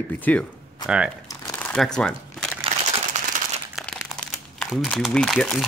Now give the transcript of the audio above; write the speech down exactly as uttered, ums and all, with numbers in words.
Creepy too. All right, next one. Who do we get in